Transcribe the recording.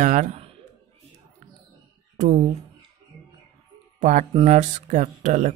To partners capital.